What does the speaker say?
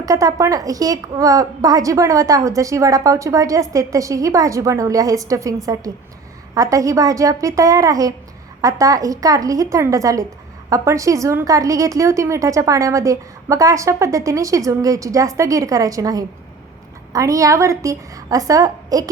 थोडक्यात आपण ही एक भाजी बनवत आहोत, जशी वडापावची भाजी असते तशी ही भाजी बनवली आहे स्टफिंगसाठी. आता ही भाजी आपली तयार आहे. आता ही कारली ही थंड झालीत. आपण शिजवून कारली घेतली होती मिठाच्या पाण्यामध्ये, मग अशा पद्धतीने शिजवून घ्यायची, जास्त गीर करायची नाही. आणि यावरती असं एक